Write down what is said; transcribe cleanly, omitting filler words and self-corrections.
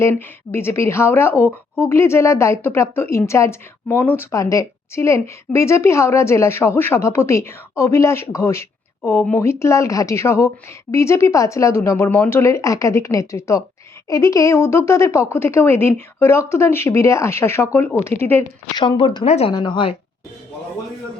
বিজেপির হাওড়া ও হুগলি জেলার দায়িত্বপ্রাপ্ত ইনচার্জ মনোজ পাণ্ডে, ছিলেন বিজেপি হাওড়া জেলা সহ সভাপতি অভিলাষ ঘোষ ও মোহিতলাল ঘাটি সহ বিজেপি পাঁচলা ২ নম্বর মণ্ডলের একাধিক নেতৃত্ব। এদিকে উদ্যোক্তাদের পক্ষ থেকেও এদিন রক্তদান শিবিরে আসা সকল অতিথিদের সংবর্ধনা জানানো হয়।